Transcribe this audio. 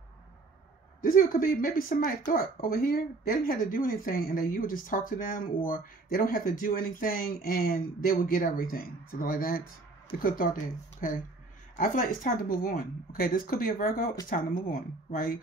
This here could be maybe somebody thought over here they didn't have to do anything and that you would just talk to them, or they don't have to do anything and they will get everything. Something like that. They could have thought that, okay? I feel like it's time to move on, okay? This could be a Virgo. It's time to move on, right?